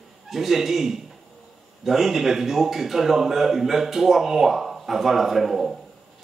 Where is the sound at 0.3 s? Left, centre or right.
Centre.